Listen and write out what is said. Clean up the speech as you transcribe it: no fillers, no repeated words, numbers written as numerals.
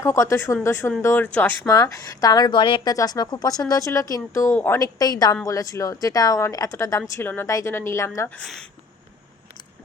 দেখো কত সুন্দর সুন্দর চশমা। তো আমার বরের একটা চশমা খুব পছন্দ হয়েছিল, কিন্তু অনেকটাই দাম বলেছিল, যেটা এতটা দাম ছিল না, তাই জন্য নিলাম না।